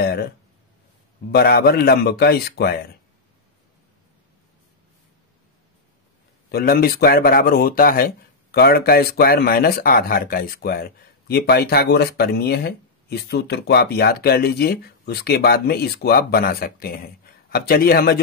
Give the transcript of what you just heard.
बराबर लंब का स्क्वायर। तो लंब स्क्वायर बराबर होता है कर्ण का स्क्वायर माइनस आधार का स्क्वायर। ये पाइथागोरस प्रमेय है, इस सूत्र को आप याद कर लीजिए, उसके बाद में इसको आप बना सकते हैं। अब चलिए हमें जो